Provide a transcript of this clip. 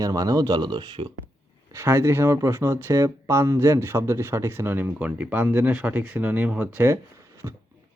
মানেও জলদস্যু। 37 নম্বর প্রশ্ন হচ্ছে পানজেন্ট শব্দটির সঠিক সিনোনিম কোনটি? পানজেন্টের সঠিক সিনোনিম হচ্ছে